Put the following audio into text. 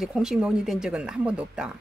공식 논의된 적은 한 번도 없다.